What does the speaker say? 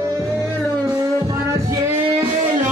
Mano al cielo.